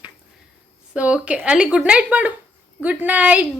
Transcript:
So okay, ಅಲ್ಲಿ good night ಮಾಡು. Good night.